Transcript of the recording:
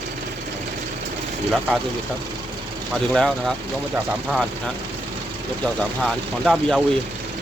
อยู่ราคาเซอร์วิสครับ มาถึงแล้วนะครับยกมาจากสามพรานนะ ยกจากสามพราน Honda BRV.